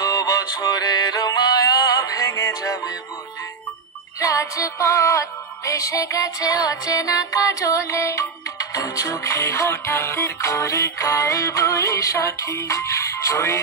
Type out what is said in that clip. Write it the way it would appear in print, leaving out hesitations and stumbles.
বছরের মায়া ভেঙে যাবে বলে। রাজপথ ভেসে গেছে অচেনা কাজলে। দু চোখে হঠাৎ করে কাল বৈশাখী।